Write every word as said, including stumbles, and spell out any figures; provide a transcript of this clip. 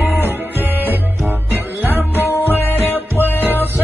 Con las mujeres puedo.